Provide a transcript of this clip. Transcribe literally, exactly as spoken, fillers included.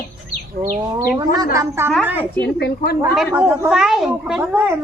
โอ้มันมาตำๆเลย เห็นเป็นคน เป็นรูปไฟเป็นรูป